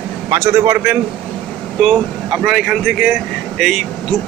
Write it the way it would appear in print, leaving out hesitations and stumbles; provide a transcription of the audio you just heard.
বাঁচাতে পারবেন। তো আপনারা এখান থেকে এই ধূপ।